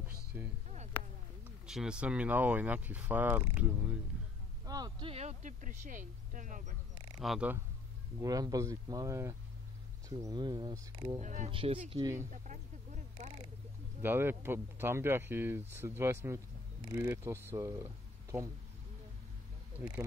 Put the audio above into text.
Глупости. Че не съм минавал и някакви фаер, той, нали. О, той е при Шейн. Той е много готин. А, да. Голям базикман е. Той, нали, няма си какво. Прически. Да, там бях и след 20 минути дойде то с Том. Викам,